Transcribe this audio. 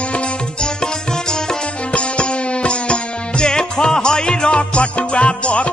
देखो हई र कटुआ।